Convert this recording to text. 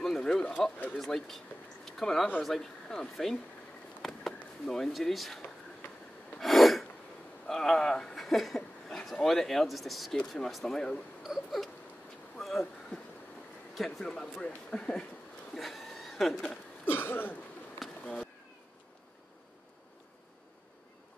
On the rail that hurt, it was like coming off, I was like, oh, I'm fine. No injuries. Ah. So all the air just escaped from my stomach. I was like, can't feel my breath.